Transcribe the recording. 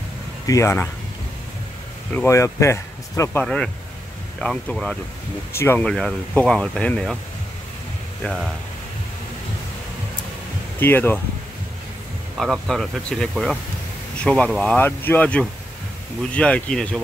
뒤에 하나, 그리고 옆에 strut bar를 양쪽으로 아주 묵직한 걸 아주 보강을 또 했네요. 자, 뒤에도 아답터를 설치를 했고요. 쇼바도 아주 아주 무지하게 기네. 쇼바.